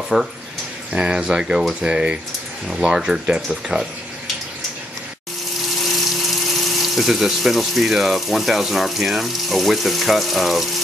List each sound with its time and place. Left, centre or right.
0.1 s speech: centre
0.9 s speech: centre
5.8 s speech: centre